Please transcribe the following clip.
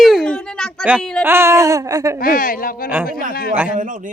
คืนในนางตานีเลย ไปเราก็ลงไปข้างล่าง ไป ทำไมรอบนี้